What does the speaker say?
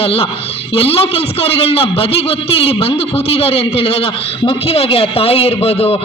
ಅಲ್ಲ, ಎಲ್ಲ ಕೆಲಸ ಕಾರ್ಯಗಳನ್ನ ಬದಿಗೊತ್ತಿ ಇಲ್ಲಿ ಬಂದು ಕೂತಿದ್ದಾರೆ ಅಂತ ಹೇಳಿದಾಗ ಮುಖ್ಯವಾಗಿ ಆ ತಾಯಿ ಇರ್ಬೋದು.